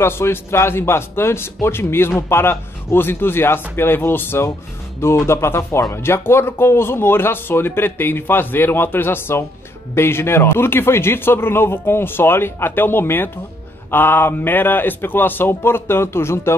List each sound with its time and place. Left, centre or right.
0.0 s a man's voice: left